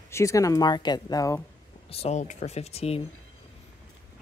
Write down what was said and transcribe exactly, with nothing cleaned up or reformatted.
She's gonna mark it though. Sold for fifteen.